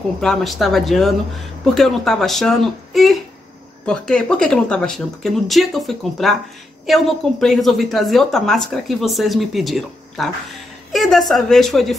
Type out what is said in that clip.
Comprar, mas estava adiando, porque eu não estava achando. E por quê? Por que que eu não estava achando? Porque no dia que eu fui comprar, eu não comprei, resolvi trazer outra máscara que vocês me pediram, tá? E dessa vez foi de